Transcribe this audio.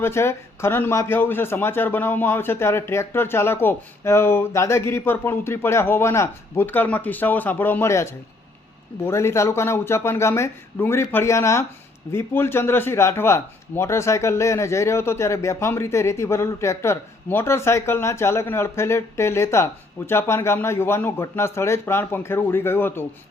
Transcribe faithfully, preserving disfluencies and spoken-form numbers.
છે, ખનન માફિયાઓ વિશે સમાચાર બનાવવામાં આવે છે, ત્યારે ટ્રેક્ટર ચાલકો અ, દાદાગીરી પર પણ ઉતરી પડ્યા હોવાના ભૂતકાળમાં કિસ્સાઓ સાંભળવા મળ્યા છે. બોડેલી તાલુકાના ઉચાપાન ગામે ડુંગરી ફળિયાના વિપુલ ચંદ્રસિંહ રાઠવા મોટરસાયકલ લઈ અને જઈ રહ્યો હતો, ત્યારે બેફામ રીતે રેતી ભરેલું ટ્રેક્ટર મોટરસાયકલના ચાલકને અડફેટે લેતા ઉચાપાન ગામના યુવાનનું ઘટના સ્થળે જ પ્રાણ પંખેરું ઉડી ગયું હતું.